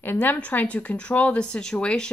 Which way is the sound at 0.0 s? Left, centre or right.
Left.